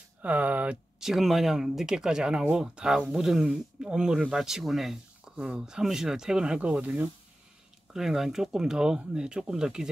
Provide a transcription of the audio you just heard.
지금 마냥 늦게까지 안 하고 다 모든 업무를 마치고 네, 그 사무실에 퇴근할 거거든요. 그러니까 조금 더 기대.